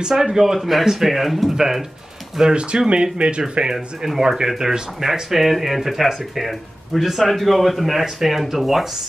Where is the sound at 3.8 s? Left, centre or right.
Centre.